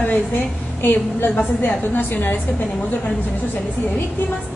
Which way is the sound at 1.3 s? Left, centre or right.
Left.